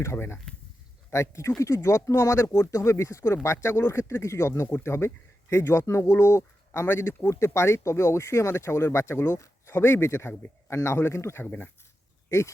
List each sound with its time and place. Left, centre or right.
0.0 s speech: left